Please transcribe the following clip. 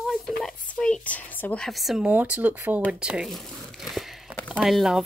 Oh, isn't that sweet? So we'll have some more to look forward to. I love